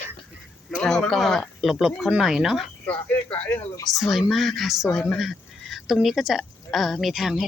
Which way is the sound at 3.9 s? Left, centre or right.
Centre.